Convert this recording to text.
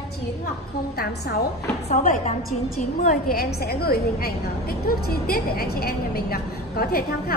9 hoặc 086 6789 90 thì em sẽ gửi hình ảnh kích thước chi tiết để anh chị em nhà mình có thể tham khảo.